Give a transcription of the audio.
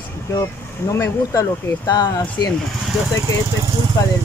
Yo no me gusta lo que están haciendo. Yo sé que esto es culpa del